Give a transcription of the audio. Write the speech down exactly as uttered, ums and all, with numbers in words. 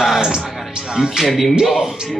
You can't be me.